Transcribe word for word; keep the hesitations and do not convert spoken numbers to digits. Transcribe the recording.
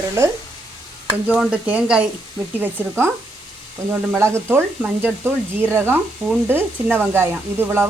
கொஞ்சோண்டு தேங்காய் வெட்டி வச்சுருக்கோம். கொஞ்சோண்டு மிளகுத்தூள், மஞ்சள் தூள், ஜீரகம், பூண்டு, சின்ன வெங்காயம், இது இவ்வளோ.